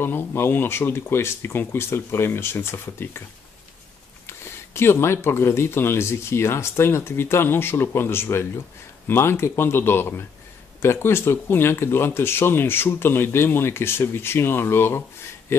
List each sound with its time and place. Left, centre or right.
0.0 s speech: left
4.3 s speech: left